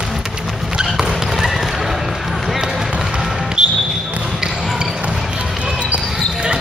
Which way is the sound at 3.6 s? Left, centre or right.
Right.